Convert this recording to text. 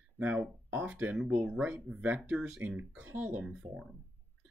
Now, often we'll write vectors in column form.